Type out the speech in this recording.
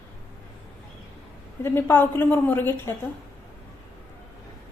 इथं मी पाव किलो मुरमुरे घेतलं तर.